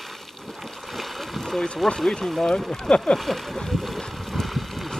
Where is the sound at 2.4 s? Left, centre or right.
Left.